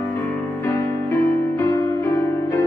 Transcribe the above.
(no speech)